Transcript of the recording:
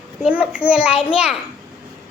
นี่มันคืออะไรเนี่ย